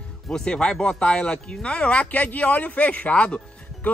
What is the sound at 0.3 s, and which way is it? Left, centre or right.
Speech, centre.